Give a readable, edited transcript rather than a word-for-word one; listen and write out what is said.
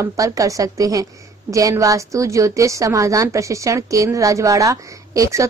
संपर्क कर सकते हैं। जैन वास्तु ज्योतिष समाधान प्रशिक्षण केंद्र, राजवाड़ा, 100।